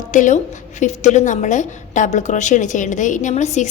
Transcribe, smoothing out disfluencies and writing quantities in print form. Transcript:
ഫോർത്തിലും ഫിഫ്ത്തിലും നമ്മൾ ഡബിൾ ക്രോഷ്യയാണ് ചെയ്യുന്നത്. ഇനി നമ്മൾ